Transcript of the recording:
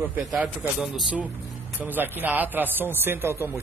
Proprietário Trucadão do Sul. Estamos aqui na Atração Centro Automotivo.